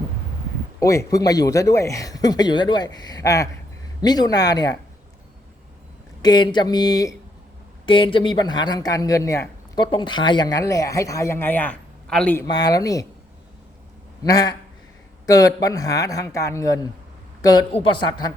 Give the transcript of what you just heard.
โอ้ยเพิ่งมาอยู่ซะด้วย เพิ่งมาอยู่ซะด้วย มิถุนาเนี่ย เกณฑ์จะมีปัญหาทางการเงินเนี่ย ก็ต้องทายอย่างนั้นแหละ ให้ทายยังไงอะอลิมาแล้วนี่ นะฮะ เกิดปัญหาทางการเงิน เกิดอุปสรรคทาง